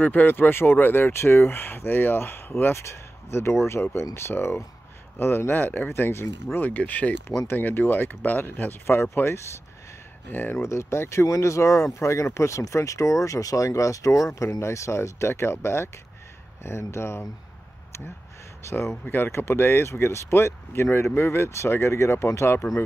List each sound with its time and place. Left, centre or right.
0.0 s speech: left
9.1 s speech: left
10.6 s speech: left
18.8 s speech: left